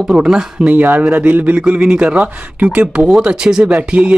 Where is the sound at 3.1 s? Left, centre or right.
Centre.